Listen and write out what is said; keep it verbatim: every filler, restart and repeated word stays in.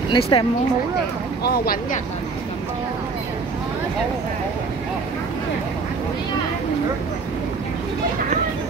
Next time mo. 哦，揾人啊。